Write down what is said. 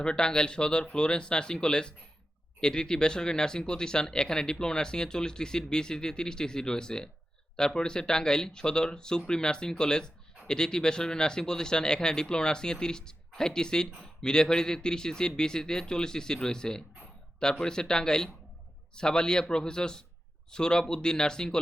তারপরে টাঙ্গাইল সদর Florence nursing college, এটি একটি বেসরকারি নার্সিং প্রতিষ্ঠান। এখানে ডিপ্লোমা নার্সিংয়ে 40টি সিট, বিএসসিতে 30টি সিট রয়েছে। তারপর হচ্ছে টাঙ্গাইল সদর supreme nursing college, এটি একটি বেসরকারি নার্সিং প্রতিষ্ঠান। এখানে ডিপ্লোমা নার্সিংয়ে 60টি সিট, মিডওয়াইফারিতে 30টি সিট, বিএসসিতে 40টি সিট রয়েছে। তারপরে হচ্ছে Tangail Sabalia professor Sourav Uddin nursing college.